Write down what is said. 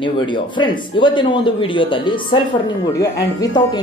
New video. Friends, ಇವತ್ತಿನ ಒಂದು ವಿಡಿಯೋದಲ್ಲಿ self earning video and without.